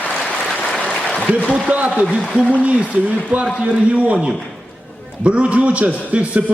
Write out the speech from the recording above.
Депутати від комуністів і від Партії регіонів беруть участь в тих.